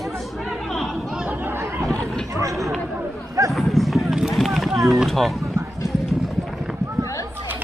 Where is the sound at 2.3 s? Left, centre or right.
Right.